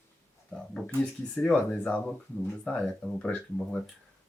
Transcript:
Так, бо Пнівський серйозний замок, ну не знаю, як там опришки могли.